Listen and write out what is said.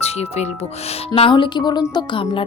গুছিয়ে ফেলবো। না হলে কি বলুন তো, গামলা।